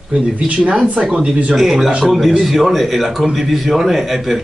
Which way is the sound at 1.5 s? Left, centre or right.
Centre.